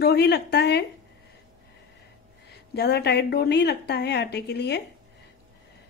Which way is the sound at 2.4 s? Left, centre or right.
Left.